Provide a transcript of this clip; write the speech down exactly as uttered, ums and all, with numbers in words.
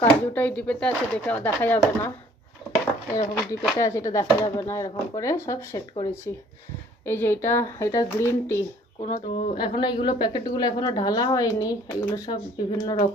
কাজুটাই ডিপেতে আছে, দেখে দেখা যাবে না, এরকম ডিপেতে আছে, এটা দেখা যাবে না, এরকম করে সব সেট করেছি। এই যে এটা, এটা গ্রিন টি কোনো, তো এখনও এইগুলো প্যাকেটগুলো এখনও ঢালা হয়নি, এগুলো সব বিভিন্ন রকম।